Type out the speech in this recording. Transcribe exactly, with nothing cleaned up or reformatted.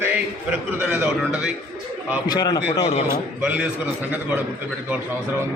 ప్రకృతి అనేది ఒకటి ఉంటుంది. ఆ ప్రకృతి బలి తీసుకున్న సంగతి కూడా గుర్తుపెట్టుకోవాల్సిన అవసరం ఉంది.